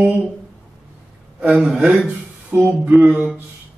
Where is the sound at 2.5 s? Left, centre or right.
Right.